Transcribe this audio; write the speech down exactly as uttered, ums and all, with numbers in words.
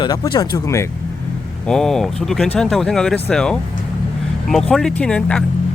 나쁘지 않죠, 금액. 어, 저도 괜찮다고 생각을 했어요. 뭐 퀄리티는 딱.